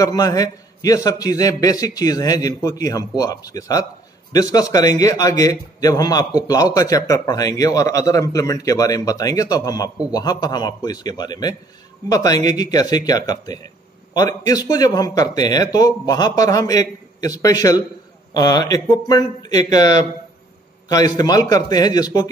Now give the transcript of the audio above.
करना है। ये सब चीज़ें बेसिक चीज़ें हैं जिनको कि हमको आपके साथ डिस्कस करेंगे आगे जब हम आपको प्लाव का चैप्टर पढ़ाएंगे और अदर इम्प्लीमेंट के बारे में बताएंगे, तब हम आपको वहां पर हम आपको इसके बारे में बताएंगे कि कैसे क्या करते हैं। और इसको जब हम करते हैं तो वहां पर हम एक स्पेशल इक्विपमेंट एक का इस्तेमाल करते हैं जिसको।